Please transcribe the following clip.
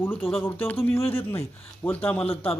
बोलू थोडा करू, तेव्हा तुम्ही वेळ देत नाही. बोलता मला.